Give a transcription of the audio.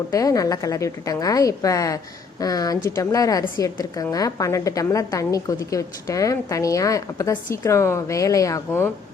போட்டு நல்லா கிளறி விட்டுட்டேங்க. இப்போ 5 டம்ளர் அரிசி எடுத்துருக்கேங்க. 12 டம்ளர் தண்ணி கொதிக்க வச்சுட்டேன் தனியாக. அப்போ தான் சீக்கிரம் வேலையாகும்.